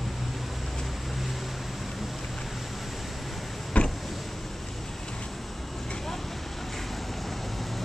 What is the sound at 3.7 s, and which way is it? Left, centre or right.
Vehicle, left.